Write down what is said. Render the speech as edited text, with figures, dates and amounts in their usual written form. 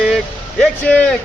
1, 101.